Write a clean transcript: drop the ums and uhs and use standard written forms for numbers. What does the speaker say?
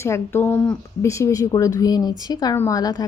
একদম বেশি বেশি করে ধুয়ে নিচ্ছি, কারণ ময়লা।